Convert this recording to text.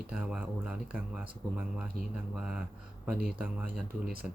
Bahiddhā vā oḷārikaṃ vā sukhumaṃ vā hīnaṃ vā paṇītaṃ vā yandūre